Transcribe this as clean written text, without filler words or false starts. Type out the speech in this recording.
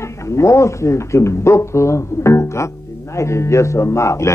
Mostly to Booker, Booker, the night is just a mouth. Il a